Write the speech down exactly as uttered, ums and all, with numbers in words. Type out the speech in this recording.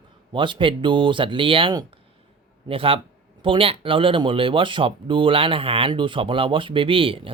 Watch Pet ดูสัตว์เลี้ยง นะครับ พวกเนี้ยเราเลือกได้หมดเลย Watch Shop ดูร้านอาหารดูช็อปของเรา Watch Baby.